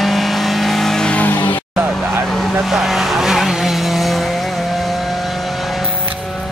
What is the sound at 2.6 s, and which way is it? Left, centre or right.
Vehicle, centre.